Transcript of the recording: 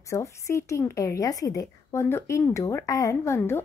Of seating areas ಇದೆ, ಒಂದು indoor and ಒಂದು.